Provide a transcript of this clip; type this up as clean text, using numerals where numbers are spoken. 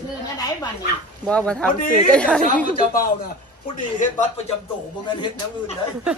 ซื้อแนวใดบัดนี้ บ่ถาม พอดี ซื้อก็ยัง เจ้าสาวกับเจ้าบ่าวนะ พอดีเฮ็ดบัตรประจำโต บ่แม่นเฮ็ดอย่างอื่นได้